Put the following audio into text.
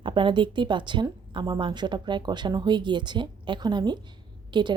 আপনারা দেখতেই পাচ্ছেন আমার মাংসটা প্রায় কষানো হয়ে গিয়েছে। এখন আমি কেটে